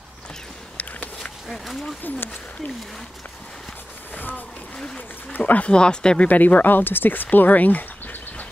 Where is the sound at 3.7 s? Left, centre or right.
Left.